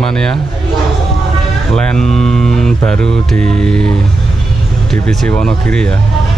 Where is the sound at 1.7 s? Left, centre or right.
Centre.